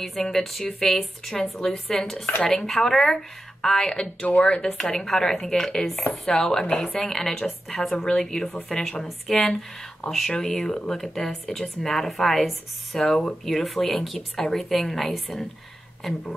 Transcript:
Using the Too Faced Translucent Setting Powder. I adore this setting powder. I think it is so amazing and it just has a really beautiful finish on the skin. I'll show you, look at this. It just mattifies so beautifully and keeps everything nice and